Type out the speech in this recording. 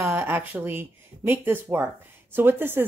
Actually make this work. So what this is,